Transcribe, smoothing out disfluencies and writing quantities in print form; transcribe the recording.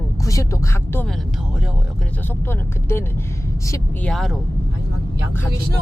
90도 각도면은 더 어려워요. 그래서 속도는 그때는 10 이하로 아니 막 양쪽에 가지고. 신호.